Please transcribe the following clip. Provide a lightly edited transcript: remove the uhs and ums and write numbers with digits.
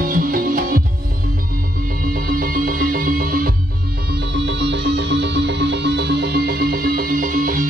(no speech)